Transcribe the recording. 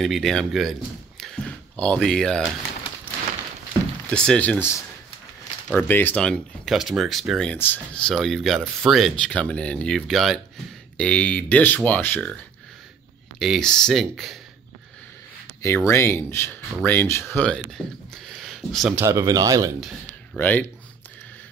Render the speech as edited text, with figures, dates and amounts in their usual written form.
To be damn good. All the decisions are based on customer experience. So you've got a fridge coming in, you've got a dishwasher, a sink, a range hood, some type of an island, right?